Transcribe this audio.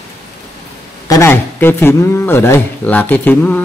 Cái này, cái phím ở đây là cái phím.